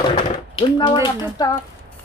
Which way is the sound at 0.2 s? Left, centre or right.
Left.